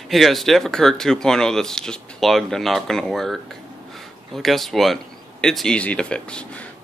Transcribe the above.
Hey guys, do you have a Kurk 2.0 that's just plugged and not gonna work? Well, guess what? It's easy to fix.